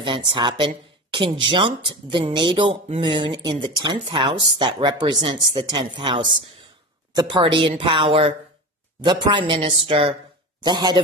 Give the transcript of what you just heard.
Events happen, conjunct the natal moon in the 10th house that represents the 10th house, the party in power, the prime minister, the head of